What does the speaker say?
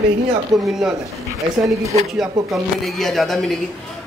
में ही आपको मिलने वाला है। ऐसा नहीं कि कोई चीज़ आपको कम मिलेगी या ज़्यादा मिलेगी।